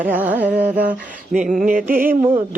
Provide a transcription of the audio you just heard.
రారదా నిన్నెతి ముద్దు.